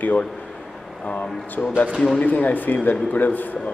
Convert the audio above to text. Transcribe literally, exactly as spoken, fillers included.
Odd. Um, so that's the only thing I feel that we could have. Uh,